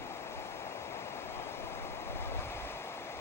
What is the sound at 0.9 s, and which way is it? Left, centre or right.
Waves, left.